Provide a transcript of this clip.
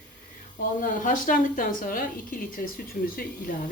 Ondan haşlandıktan sonra 2 litre sütümüzü ilave.